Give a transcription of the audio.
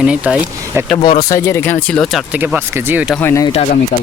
তাই একটা বড় সাইজের এখানে ছিল 4 থেকে 5 কেজি, ওইটা হয় না, ওইটা আগামীকাল।